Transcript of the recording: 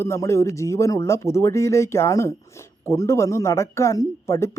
നമ്മളെ ഒരു ജീവനുള്ള പുതുവഴിയിലേക്കാണ് കൊണ്ടുവന്ന് നടക്കാൻ.